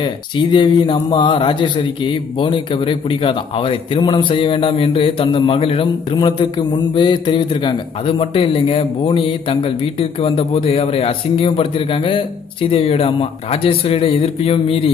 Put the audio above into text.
ஸ்ரீதேவியின் அம்மா ராஜேஸ்வரிக்கு போனி கபூரை பிடிக்காதான். அவரை திருமணம் செய்ய வேண்டாம் என்று தனது மகளிடம் திருமணத்திற்கு முன்பே தெரிவித்திருக்காங்க. அது மட்டும் இல்லைங்க, போனி தங்கள் வீட்டிற்கு வந்தபோது அவரை அசிங்கப்படுத்திருக்காங்க ஸ்ரீதேவியோட அம்மா. ராஜேஸ்வரியோட எதிர்ப்பையும் மீறி